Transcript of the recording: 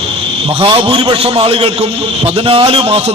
മഹാഭൂരിപക്ഷം ആളുകൾക്കും 14 മാസം.